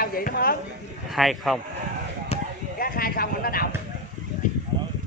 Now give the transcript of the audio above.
2-0.